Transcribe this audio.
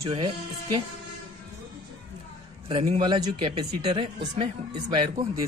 जो है इसके रनिंग वाला जो कैपेसिटर है उसमें इस वायर को दे।